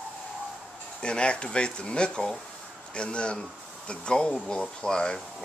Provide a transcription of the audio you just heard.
Inactivate the nickel, and then the gold will apply.